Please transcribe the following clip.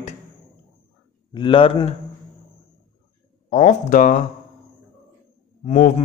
Learn of the movement.